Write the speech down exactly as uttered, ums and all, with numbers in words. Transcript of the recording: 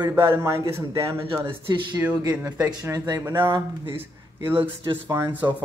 Worried about it might get some damage on his tissue, get an infection or anything, but no, he's he looks just fine so far.